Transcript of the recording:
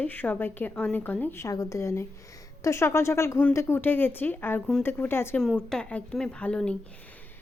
সবাইকে অনেক অনেক স্বাগত জানাই। তো সকাল সকাল ঘুম থেকে উঠে গেছি, আর ঘুম থেকে উঠে আজকে মুডটা একদমই ভালো নেই।